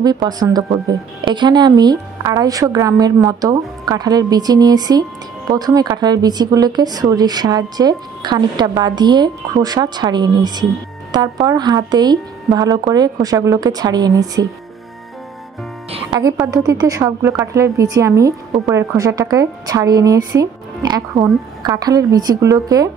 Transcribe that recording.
খুবই পছন্দ করবে। এখানে আমি 250 গ্রামের মতো কাঁঠালের বিচি নিয়েছি। প্রথমে কাঁঠালের বিচিগুলোকে ছুরির সাহায্যে খানিকটা বাঁধিয়ে খোসা ছাড়িয়ে নিয়েছি। তারপর হাতেই ভালো করে খোসাগুলোকে ছাড়িয়ে নিয়েছি। একই পদ্ধতিতে সবগুলো কাঁঠালের বিচি আমি উপরের খোসাটাকে ছাড়িয়ে নিয়েছি। এখন কাঁঠালের বিচিগুলোকে